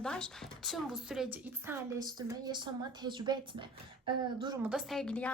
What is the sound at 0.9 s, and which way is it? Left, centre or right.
Speech, centre.